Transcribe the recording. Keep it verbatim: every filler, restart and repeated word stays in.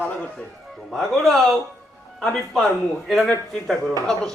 ভালো করছে। তোমাগোরাও আমি পারমু, এটা নিয়ে চিন্তা করো না।